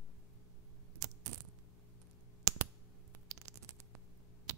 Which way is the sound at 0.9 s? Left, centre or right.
Right.